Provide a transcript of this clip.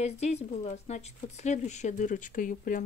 Я здесь была, значит, вот следующая дырочка ее прям.